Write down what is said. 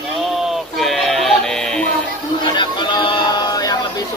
Oke, nih. Ada kalau yang lebih